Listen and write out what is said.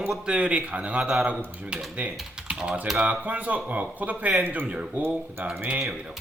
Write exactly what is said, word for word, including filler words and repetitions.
것들이 가능하다라고 보시면 되는데 어, 제가 콘소 어, CodePen 좀 열고 그 다음에 여기다.